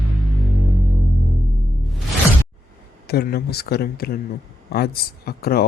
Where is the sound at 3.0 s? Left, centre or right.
Left.